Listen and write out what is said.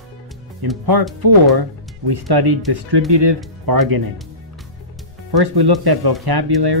In part 4, we studied distributive bargaining. First, we looked at vocabulary.